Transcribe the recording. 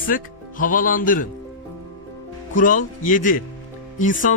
Sık havalandırın. Kural 7. İnsan.